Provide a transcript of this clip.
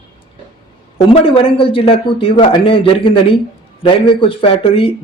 ఉమ్మడి వరంగల్ జిల్లాకు తీవ్ర అన్యాయం జరిగిందని, railway coach factory